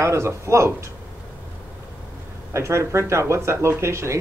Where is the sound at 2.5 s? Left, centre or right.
Right.